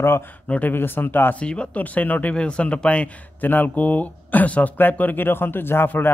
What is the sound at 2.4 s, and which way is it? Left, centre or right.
Speech, left.